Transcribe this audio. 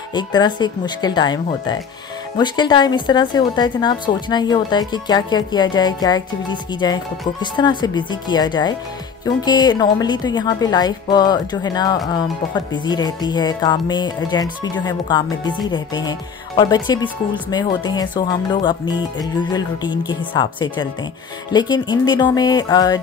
एक तरह से एक मुश्किल टाइम होता है। मुश्किल टाइम इस तरह से होता है जनाब, सोचना ये होता है कि क्या क्या किया जाए, क्या एक्टिविटीज़ की जाए, ख़ुद को किस तरह से बिज़ी किया जाए, क्योंकि नॉर्मली तो यहाँ पे लाइफ जो है ना बहुत बिज़ी रहती है। काम में जेंट्स भी जो है वो काम में बिज़ी रहते हैं और बच्चे भी स्कूल्स में होते हैं, सो हम लोग अपनी यूजुअल रूटीन के हिसाब से चलते हैं। लेकिन इन दिनों में